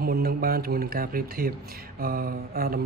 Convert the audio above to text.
មុននឹងបានជាមួយនឹងការប្រៀបធៀប។ អា